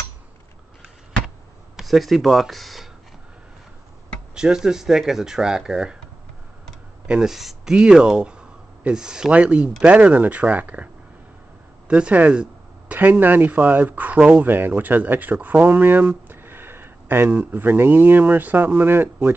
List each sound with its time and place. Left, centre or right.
1.8 s speech: centre
4.4 s speech: centre
7.1 s speech: centre
11.9 s speech: right
15.3 s a sound: right
17.4 s speech: right